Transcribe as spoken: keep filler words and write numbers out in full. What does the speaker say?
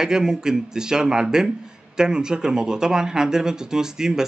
حاجة ممكن تشتغل مع ال BIM تعمل مشاركة للموضوع. طبعا إحنا عندنا BIM ثلاثمية وستين بس.